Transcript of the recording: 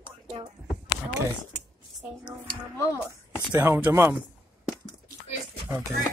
No. Okay. Stay home with my mama. Stay home with your mama. Okay.